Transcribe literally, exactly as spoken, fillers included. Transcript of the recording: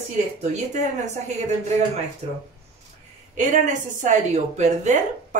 Decir esto, y este es el mensaje que te entrega el maestro. Era necesario perder.